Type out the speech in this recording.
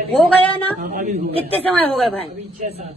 हो गया ना? कितने समय हो गए भाई?